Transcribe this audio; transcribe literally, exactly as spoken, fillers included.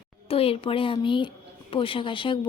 তো এরপরে আমি পোশাক আশাক।